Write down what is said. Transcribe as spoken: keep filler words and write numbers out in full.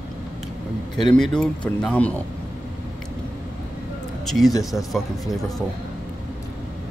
Are you kidding me, dude? Phenomenal. Jesus, that's fucking flavorful.